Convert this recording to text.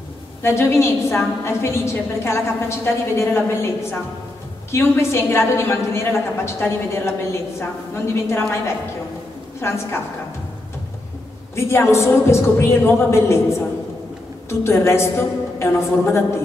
La giovinezza è felice perché ha la capacità di vedere la bellezza. Chiunque sia in grado di mantenere la capacità di vedere la bellezza non diventerà mai vecchio. Franz Kafka. Viviamo solo per scoprire nuova bellezza. Tutto il resto è una forma d'attesa.